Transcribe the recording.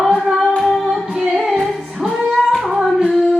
어깨 서야는.